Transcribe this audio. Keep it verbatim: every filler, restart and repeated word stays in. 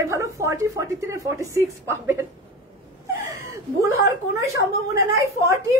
ভালো forty forty three forty six পাবেন, ভুল হওয়ার কোনো সম্ভাবনা নাই। ফর্টি।